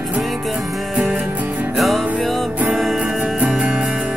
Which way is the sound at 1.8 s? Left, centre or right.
Centre.